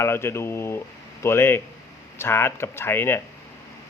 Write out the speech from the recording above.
เราจะดูตัวเลขชาร์จกับใช้เนี่ย